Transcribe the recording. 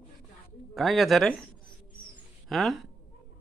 काय घेता रे? हां.